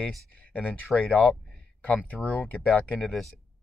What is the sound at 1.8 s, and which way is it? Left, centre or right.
Speech, left.